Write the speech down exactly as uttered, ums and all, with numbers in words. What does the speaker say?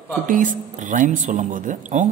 குட்டீஸ் ரைம் சொல்லும்போது அவங்க.